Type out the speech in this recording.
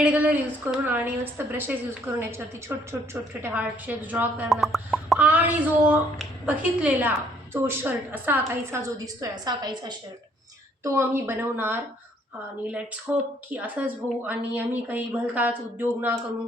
Red colour use करून आणि मस्त ब्रशेस यूज करून याच्यावरती छोट छोट छोटे छोटे heart shapes draw करणार आणि जो बघितलेला जो शर्ट असा काहीसा जो दिसतोय, असा काहीसा शर्ट तो आम्ही बनवणार. आणि let's hope की असंच होऊ आणि आम्ही काही भलताच उद्योग ना करून.